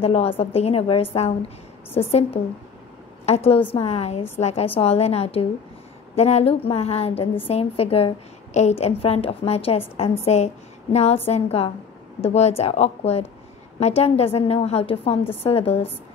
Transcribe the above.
The laws of the universe sound so simple. I close my eyes like I saw Lena do. Then I loop my hand in the same figure eight in front of my chest and say, Nal Senga. The words are awkward. My tongue doesn't know how to form the syllables.